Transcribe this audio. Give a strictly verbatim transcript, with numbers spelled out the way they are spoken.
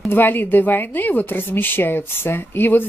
Инвалиды войны вот размещаются. И вот.